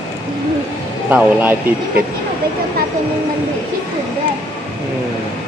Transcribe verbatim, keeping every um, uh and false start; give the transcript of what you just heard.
เต่าลายตีนเป็ด ที่หนูไปเจอปลาตัวนึงมันอยู่ที่ขุนด้วย อืม